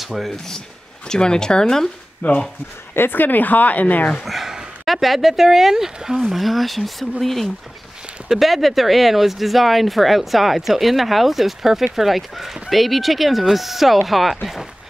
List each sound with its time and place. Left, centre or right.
0.0 s speech: centre
1.0 s speech: centre
2.2 s a woman's voice: left
4.2 s speech: centre